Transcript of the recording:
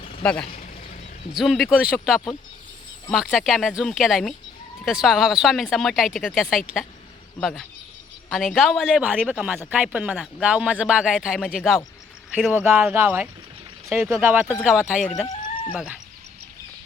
बघा, झूम बी करू शकतो आपण. मागचा कॅमेरा झूम केला आहे मी. तिकडं स्वामींचा मठ आहे तिकडं त्या साईडला बघा. आणि गाववाले भारी बघा माझं, काय पण म्हणा, गाव माझं बागायत आहे, म्हणजे गाव हिरवगार गाव आहे, सगळीकडं गावातच गावात आहे एकदम बघा.